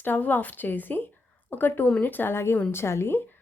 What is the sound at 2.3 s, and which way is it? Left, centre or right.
A woman's voice, left.